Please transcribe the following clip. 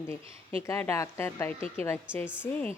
ఇక డాక్టర్ బయటికి వచ్చేసి.